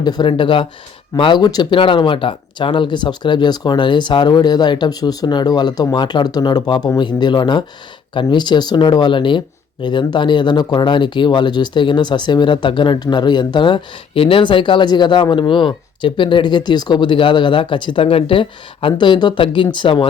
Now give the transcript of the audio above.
డిఫరెంట్గా మాకు కూడా చెప్పినాడు అనమాట, ఛానల్కి సబ్స్క్రైబ్ చేసుకోండి అని. సార్ కూడా ఏదో ఐటమ్స్ చూస్తున్నాడు, వాళ్ళతో మాట్లాడుతున్నాడు పాపము హిందీలోన కన్విన్స్ చేస్తున్నాడు వాళ్ళని. ఇదెంత అని ఏదైనా కొనడానికి వాళ్ళు చూస్తే గిన్న సస్యమీరా తగ్గనంటున్నారు. ఎంత ఇండియన్ సైకాలజీ కదా, మనము చెప్పిన రేటుకే తీసుకోబుద్ది కాదు కదా. ఖచ్చితంగా అంటే అంతో ఎంతో తగ్గించాము.